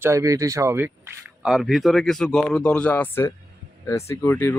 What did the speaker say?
চাইবে, এটাই স্বাভাবিক। আর ভিতরে কিছু ঘর দরজা আছে, সিকিউরিটি।